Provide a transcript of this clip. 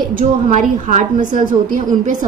जो हमारी heart muscles होती हैं उन पे।